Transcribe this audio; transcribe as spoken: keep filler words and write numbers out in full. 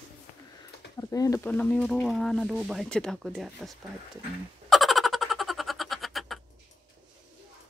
Harganya dua puluh enam euroan. Aduh, budget aku di atas budget nih.